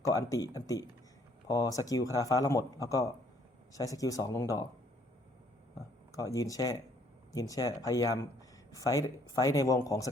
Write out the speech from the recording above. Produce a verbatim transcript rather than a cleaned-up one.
ก็ ulti ulti พอ skill คาถาฟ้าเราหมด แล้วก็ใช้ skill สองลงดอก ก็ยืนแช่ ยืนแช่ พยายาม fight fight ในวงของ